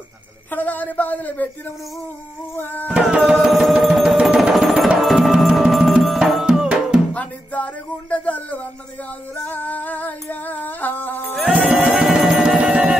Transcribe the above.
అడదాని బాధలు పెట్టినవు నువ్వు అని దారి గుండె జల్లు అన్నది కాదురా.